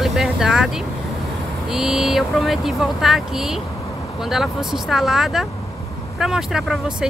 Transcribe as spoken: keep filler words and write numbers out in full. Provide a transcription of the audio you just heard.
Liberdade. E eu prometi voltar aqui quando ela fosse instalada para mostrar para vocês.